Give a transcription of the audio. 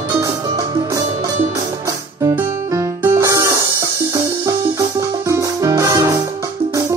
(no speech)